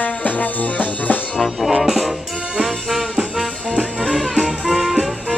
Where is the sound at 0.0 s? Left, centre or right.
Left.